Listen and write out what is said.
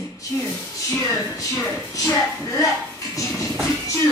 Ch, ch, ch, ch, l, ch, ch, ch.